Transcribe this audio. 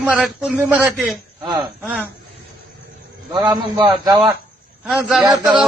मराठी, कुणबी मराठी. हा. हा. बघा मग बा, जावा. हा, जाणार तर.